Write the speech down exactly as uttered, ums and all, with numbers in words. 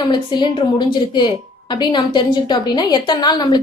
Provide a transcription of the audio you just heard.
நம்மளுக்கு சிலிண்டர் முடிஞ்சிருக்கு அப்படின்னு நம்ம தெரிஞ்சுக்கிட்டோம் அப்படின்னா எத்தனை நாள் நம்மளுக்கு.